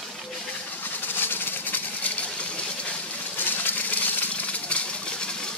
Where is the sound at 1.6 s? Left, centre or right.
Left.